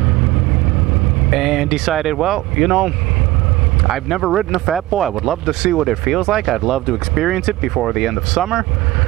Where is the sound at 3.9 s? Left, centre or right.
Centre.